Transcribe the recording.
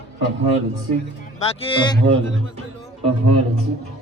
बाकी.